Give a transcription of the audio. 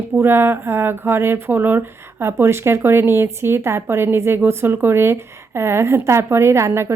পুরা ঘরের ফ্লোর পরিষ্কার করে নিয়েছি, তারপরে নিজে গোসল করে তারপরে রান্না।